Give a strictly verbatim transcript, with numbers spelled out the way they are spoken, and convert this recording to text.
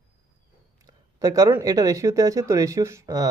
তার কারণ এটা রেশিওতে আছে, তো রেশিও।